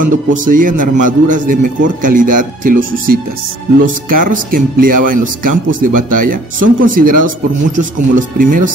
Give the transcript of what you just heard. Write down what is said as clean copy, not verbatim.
Cuando poseían armaduras de mejor calidad que los husitas. Los carros que empleaba en los campos de batalla son considerados por muchos como los primeros.